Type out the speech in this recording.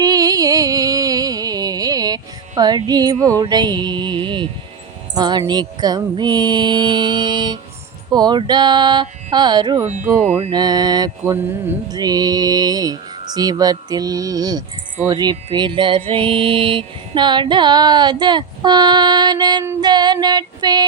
வடிவுடை மாணிக்கமே. கொடா அருட்குண குன்றே சிவத்தில் குறிப்பிலரை நாடாத ஆனந்த நட்பே.